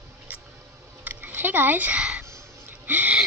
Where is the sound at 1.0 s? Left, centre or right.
Right.